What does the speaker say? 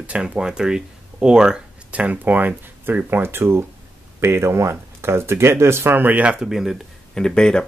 10.3 or 10.3.2 beta 1, because to get this firmware you have to be in the beta.